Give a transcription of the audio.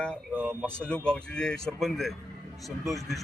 मस्साजोग गावचे जे सरपंच आहेत संतोष.